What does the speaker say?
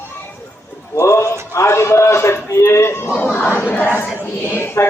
ஓம் ஆதிபராசக்தியே.